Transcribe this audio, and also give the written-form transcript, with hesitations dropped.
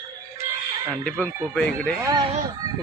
थंडी पण खूप आहे इकडे.